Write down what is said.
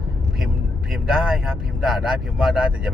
พิมพ์ได้ครับ พิมพ์ด่าได้พิมพ์ว่าได้แต่อย่า